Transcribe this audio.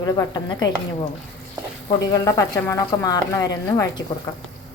പെട്ടെന്ന് കരിഞ്ഞു പോകും. പൊടികളുടെ പച്ചമണമൊക്കെ മാറണ വരെ ഒന്ന് വഴറ്റി കൊടുക്കാം.